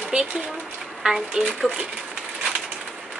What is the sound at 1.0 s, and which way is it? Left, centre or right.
Speech, centre.